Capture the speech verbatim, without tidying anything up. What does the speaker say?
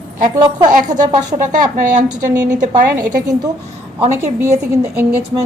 এক লক্ষ এক হাজার পাঁচশো টাকায় আপনার এই আংটিটা নিয়ে নিতে পারেন। এটা কিন্তু অনেকের বিয়েতে কিন্তু এঙ্গেজমেন্ট।